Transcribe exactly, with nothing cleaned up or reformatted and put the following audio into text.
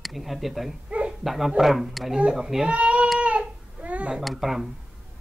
យើង add ទៀតទៅដាក់បានប្រាំកន្លែងនេះអ្នកនរគ្នាដាក់បានប្រាំ។